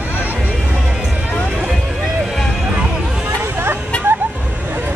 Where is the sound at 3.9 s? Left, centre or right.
Left.